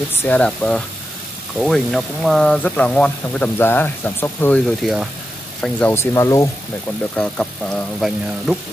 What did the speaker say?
Chiếc xe đạp cấu hình nó cũng rất là ngon trong cái tầm giá này, giảm sóc hơi rồi thì phanh dầu Shimano, lại còn được cặp vành đúc.